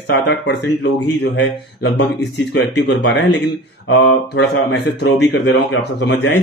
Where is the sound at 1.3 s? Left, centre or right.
Left.